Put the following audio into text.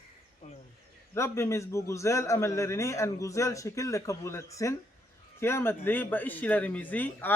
Rabbimiz bu güzel amellerini en güzel şekilde kabul etsin. Kıyametli ve işçilerimizi.